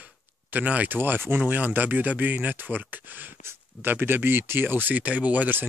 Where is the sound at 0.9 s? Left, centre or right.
Right.